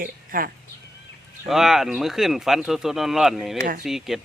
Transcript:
ค่ะ เพราะว่าอันมื้อขึ้นฝันสดๆร้อนๆนี่เลข ค่ะ 47